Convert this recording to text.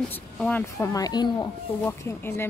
One for my in walking in.